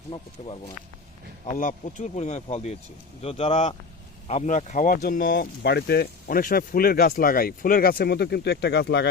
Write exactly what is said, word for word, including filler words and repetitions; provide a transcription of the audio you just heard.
করতে পারবো না। আল্লাহ প্রচুর পরিমাণে ফল দিয়েছে। যারা আমরা খাওয়ার জন্য বাড়িতে অনেক সময় ফুলের গাছ লাগাই, ফুলের গাছের মধ্যে কিন্তু একটা গাছ লাগাই।